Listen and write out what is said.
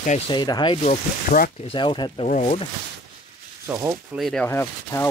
Like I say, the Hydrow truck is out at the road, so hopefully they'll have power.